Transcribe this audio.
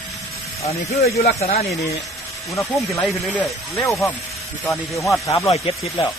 อันนี้คืออยู่ลักษณะนี้นี่อุณหภูมิที่ไหลขึ้นเรื่อยๆเร็วพร้อมที่ตอนนี้คือฮอด370แล้ว